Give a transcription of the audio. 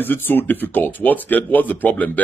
Is it so difficult? What's the problem there?